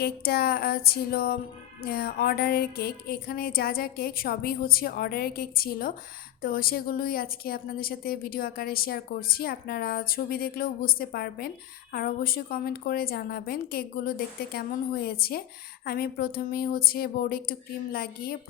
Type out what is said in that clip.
কেকটা ছিল অর্ডারের কেক। এখানে যা যা কেক সবই হচ্ছে অর্ডারের কেক ছিল। তো সেগুলোই আজকে আপনাদের সাথে ভিডিও আকারে শেয়ার করছি। আপনারা ছবি দেখলেও বুঝতে পারবেন, আর অবশ্যই কমেন্ট করে জানাবেন কেকগুলো দেখতে কেমন হয়েছে। আমি প্রথমেই হচ্ছে বোর্ডে একটু ক্রিম লাগিয়ে।